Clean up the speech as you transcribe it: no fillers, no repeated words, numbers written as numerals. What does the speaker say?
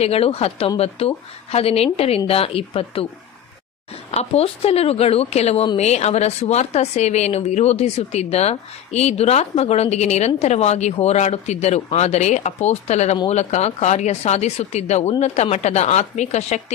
19:18-20. ಅಪೋಸ್ತಲರುಗಳು ಕೆಲವೊಮ್ಮೆ ಅವರ ಸುವಾರ್ತಾ ಸೇವೆಯನ್ನು ವಿರೋಧಿಸುತ್ತಿದ್ದ ಈ ದುರಾತ್ಮಗಳೊಂದಿಗೆ ನಿರಂತರವಾಗಿ ಹೋರಾಡುತ್ತಿದ್ದರು. ಆದರೆ ಅಪೋಸ್ತಲರ ಮೂಲಕ ಕಾರ್ಯ ಸಾಧಿಸುತ್ತಿದ್ದ ಉನ್ನತ ಮಟ್ಟದ ಆತ್ಮಿಕ ಶಕ್ತಿ.